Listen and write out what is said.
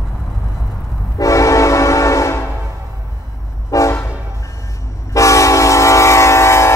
(no speech)